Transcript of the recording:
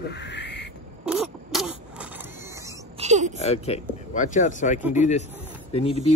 Okay, watch out so I can do this. They need to be